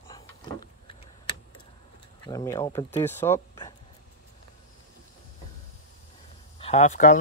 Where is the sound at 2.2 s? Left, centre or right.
Centre.